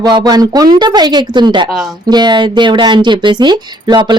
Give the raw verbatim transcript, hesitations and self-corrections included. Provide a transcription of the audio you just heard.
బాబు అనుకుంటా పైకి ఎక్కుతుంటా, ఏ దేవుడా అని చెప్పేసి లోపల.